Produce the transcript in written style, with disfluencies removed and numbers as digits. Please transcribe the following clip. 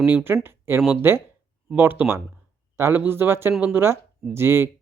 Nutrient এর মধ্যে বর্তমান। তাহলে বুঝতে পারছেন বন্ধুরা যে।